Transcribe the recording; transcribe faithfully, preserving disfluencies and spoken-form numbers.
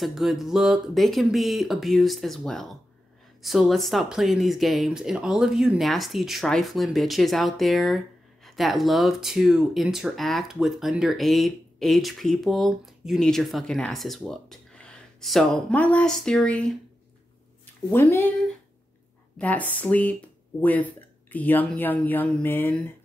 A good look. They can be abused as well. So let's stop playing these games. And all of you nasty trifling bitches out there that love to interact with underage age people, you need your fucking asses whooped. So my last theory, women that sleep with young, young, young men.